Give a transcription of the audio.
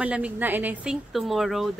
Malamig na and I think tomorrow.